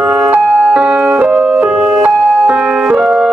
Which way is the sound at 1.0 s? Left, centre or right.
Right.